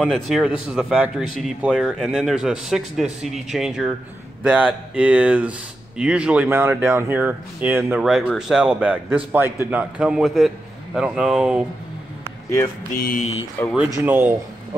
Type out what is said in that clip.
One that's here, this is the factory CD player, and then there's a 6-disc CD changer that is usually mounted down here in the right rear saddlebag. This bike did not come with it. I don't know if the original